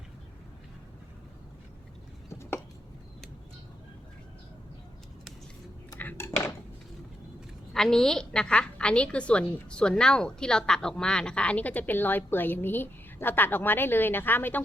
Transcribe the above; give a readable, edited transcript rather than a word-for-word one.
อันนี้นะคะ อันนี้คือส่วนเน่าที่เราตัดออกมานะคะ อันนี้ก็จะเป็นรอยเปื่อยอย่างนี้ เราตัดออกมาได้เลยนะคะ ไม่ต้อง